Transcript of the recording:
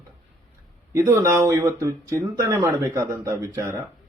ಇದು ನಾವು ಇವತ್ತು ಚಿಂತನೆ ಮಾಡಬೇಕಾದಂತಹ ವಿಚಾರ.